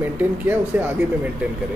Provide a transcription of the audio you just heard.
Maintain किया उसे आगे भी मेंटेन करें।